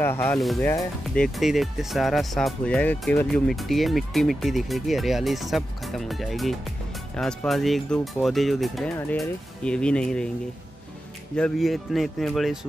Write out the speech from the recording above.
हाल हो गया है। देखते ही देखते सारा साफ हो जाएगा, केवल जो मिट्टी है मिट्टी मिट्टी दिखेगी, हरियाली सब खत्म हो जाएगी। आसपास एक दो पौधे जो दिख रहे हैं अरे अरे ये भी नहीं रहेंगे। जब ये इतने इतने बड़े।